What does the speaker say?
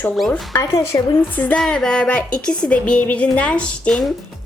Olur. Arkadaşlar, bugün sizlerle beraber ikisi de birbirinden şirin.